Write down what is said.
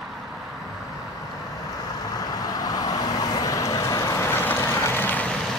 (no speech)